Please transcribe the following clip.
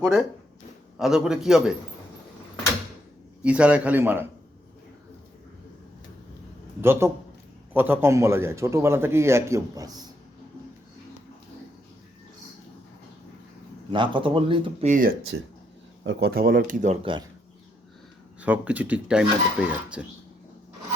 করে আদর করে কি হবে? ইশারায় খালি মারা। যত কথা কম বলা যায়, ছোটোবেলা থেকেই একই অভ্যাস। না কথা বললেই তো পেয়ে যাচ্ছে, আর কথা বলার কি দরকার? সব কিছু ঠিক টাইম মতো পেয়ে যাচ্ছে।